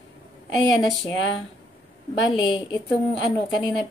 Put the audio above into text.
Ayan na siya. Bale, itong ano, kanina.